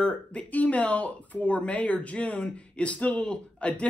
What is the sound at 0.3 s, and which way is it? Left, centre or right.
Speech, left.